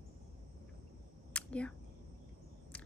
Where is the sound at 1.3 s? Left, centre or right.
Centre.